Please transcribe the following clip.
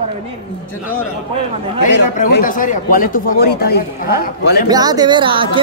Hay una pregunta seria. ¿Cuál es tu favorita ahí? ¿Cuál es? Ya, de veras, ¿qué?